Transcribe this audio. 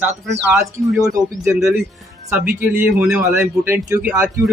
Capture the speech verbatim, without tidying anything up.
तो फ्रेंड्स आज की video topic generally सभी के लिए होने वाला है इंपॉर्टेंट, क्योंकि आज की वीडियो।